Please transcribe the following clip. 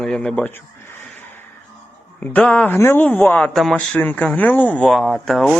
Я не бачу. Да, гнилувата машинка, гнилувата.